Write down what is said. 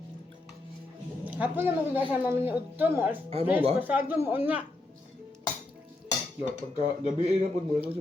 Hapon na maganda sa mama ni Udto mo. Alas Ay, mo ba? Pasado mo una. Na, pagka gabi na po mo.